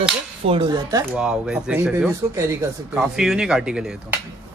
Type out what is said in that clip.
Fold हो जाता है। वाओ गाइस, आप कहीं पे भी इसको कैरी कर सकते हो। काफी यूनिक आर्टिकल है ये तो।